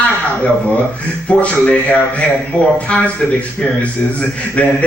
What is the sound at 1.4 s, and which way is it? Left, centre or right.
Speech, left.